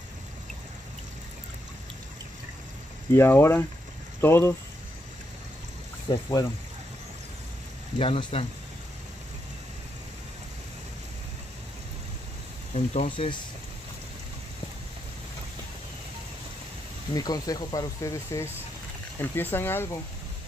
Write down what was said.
Y ahora todos se fueron. Ya no están. Entonces, mi consejo para ustedes es, empiezan algo.